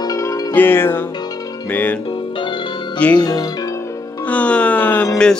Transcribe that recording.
Yeah, man. Yeah. I miss.